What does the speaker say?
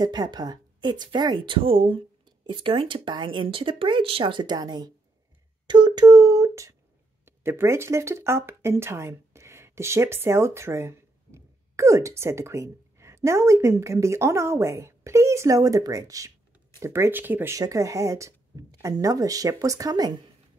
Said Peppa. It's very tall. It's going to bang into the bridge, shouted Danny. Toot toot! The bridge lifted up in time. The ship sailed through. Good, said the Queen. Now we can be on our way. Please lower the bridge. The bridge keeper shook her head. Another ship was coming.